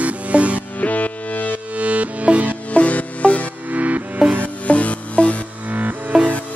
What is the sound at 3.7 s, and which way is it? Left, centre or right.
Music, right.